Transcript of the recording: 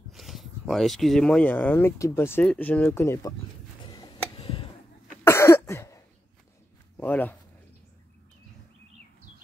Voilà, excusez-moi, il y a un mec qui est passé, je ne le connais pas. Voilà.